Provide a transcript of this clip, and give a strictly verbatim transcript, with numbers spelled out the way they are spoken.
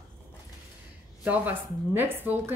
Daar was niks wolke.